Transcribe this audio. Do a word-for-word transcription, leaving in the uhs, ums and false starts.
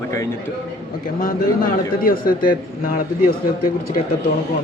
അത് കഴിഞ്ഞിട്ട്. ഓക്കെ, മാധവ്, നാളത്തെ ദിവസത്തെ നാളത്തെ ദിവസത്തെ കുറിച്ചിട്ട് എത്രത്തോളം?